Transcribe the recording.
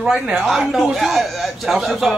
Right now. All you do is talk.